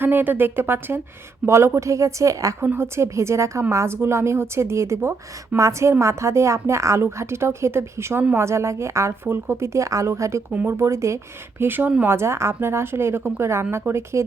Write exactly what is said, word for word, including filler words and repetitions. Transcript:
এখানে এটা দেখতে পাচ্ছেন বলক উঠে গেছে। এখন হচ্ছে ভেজে রাখা মাছগুলো আমি হচ্ছে দিয়ে দেব। মাছের মাথা দিয়ে আপনি আলু ঘাটিটাও খেতে ভীষণ মজা লাগে, আর ফুলকপি দিয়ে আলু ঘাটি কুমড় বড়ি দিয়ে ভীষণ মজা। আপনারা আসলে এরকম করে রান্না করে খেয়ে।